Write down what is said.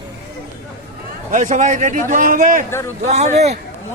সবাই রেডি? দোয়া হবে, দোয়া হবে।